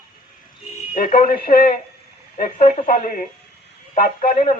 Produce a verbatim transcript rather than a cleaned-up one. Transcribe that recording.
एकोणीसशे एकसष्ट साली तत्कालीन.